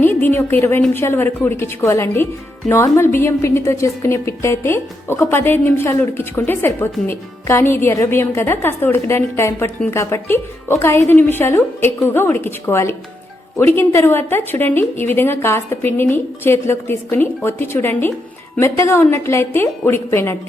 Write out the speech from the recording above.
దీని ఒక 20 నిమిషాల వరకు ఉడికించుకోవాలండి. నార్మల్ బియ్యం పిండితో చేసుకునే పిట్ట అయితే ఒక 15 నిమిషాలు ఉడికించుకుంటే సరిపోతుంది. కానీ ఇది ఎర్ర బియ్యం కదా, కాస్త ఉడకడానికి టైం పడుతుంది కాబట్టి ఒక 5 నిమిషాలు ఎక్కువగా ఉడికించుకోవాలి. ఉడికిన తరువాత చూడండి, ఈ విధంగా కాస్త పిండిని చేతిలోకి తీసుకుని ఒత్తి చూడండి. మెత్తగా ఉన్నట్లయితే ఉడికిపోయినట్లు.